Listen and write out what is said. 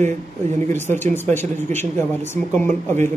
यानी कि research in special education के हवाले से मुकम्मल अवेलेबल।